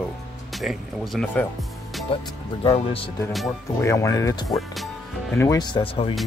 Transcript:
Dang, it wasn't a fail. But regardless, it didn't work the way I wanted it to work. Anyways, that's how you